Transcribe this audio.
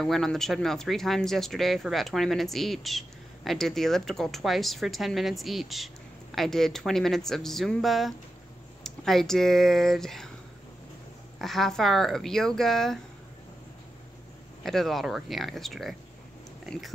I went on the treadmill 3 times yesterday for about 20 minutes each. I did the elliptical twice for 10 minutes each. I did 20 minutes of Zumba. I did a half hour of yoga. I did a lot of working out yesterday. And